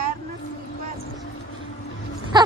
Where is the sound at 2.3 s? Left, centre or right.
Centre.